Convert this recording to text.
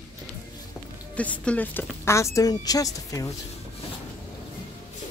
This is the lift at Asda in Chesterfield.